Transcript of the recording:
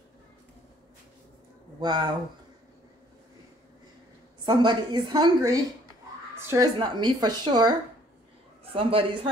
Wow. Somebody is hungry. Sure is not me for sure. Somebody's hungry.